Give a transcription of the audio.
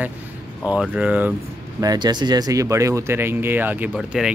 और मैं जैसे जैसे ये बड़े होते रहेंगे, आगे बढ़ते रहेंगे।